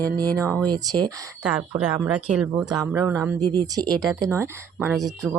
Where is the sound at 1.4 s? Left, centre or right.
Centre.